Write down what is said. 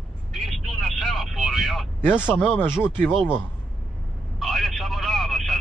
Ti si tu na semaforu, jel? Jesam, evo me žuti Volvo. Ajde samo ravno sad.